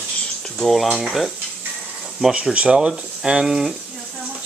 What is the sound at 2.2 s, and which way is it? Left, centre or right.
Speech, centre.